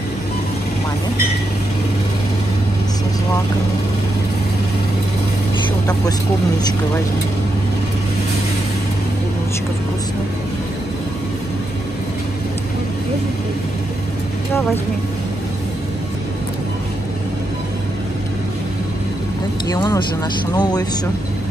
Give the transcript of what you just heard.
Маме. Со злаками. Еще вот такой с клубничкой возьми. Клубничка вкусная. Да, возьми. Такие, он уже наши новые все.